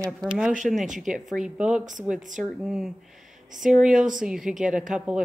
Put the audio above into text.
A promotion that you get free books with certain cereals, so you could get a couple of